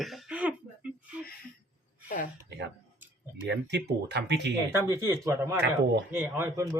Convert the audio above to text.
ค่ะ นี่ครับ เหรียญที่ปู่ทำพิธี นี่ทำพิธีสวดออกมาแล้ว ครับปู่ นี่เอาให้เพิ่นเ